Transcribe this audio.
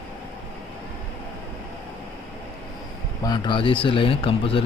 మనం డ్రా చేసే line compulsory.